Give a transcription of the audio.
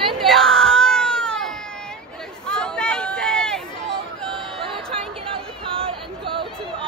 No! Amazing! We're gonna try and get out of the car and go to